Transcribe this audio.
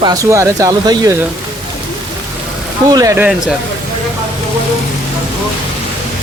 પાછું આરે ચાલુ થઈ ગયો છે, ફૂલ એડવેન્ચર.